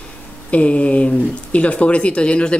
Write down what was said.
Y los pobrecitos llenos de